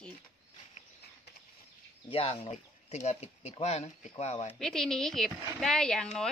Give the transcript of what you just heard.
ย่างหน่อยถึงกับปิดคว้านะปิดคว้าไว้ วิธีนี้เก็บได้อย่างน้อย